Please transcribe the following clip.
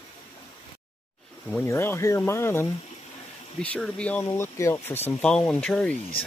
And when you're out here mining, be sure to be on the lookout for some fallen trees.